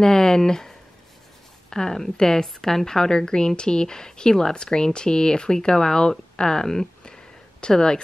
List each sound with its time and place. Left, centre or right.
0.0 s a woman's voice: centre